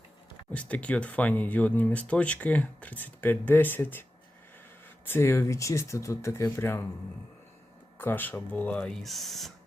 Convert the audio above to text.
Ось такі от файні діодні місточки 3510. Це я його відчистив, тут таке прям каша була із.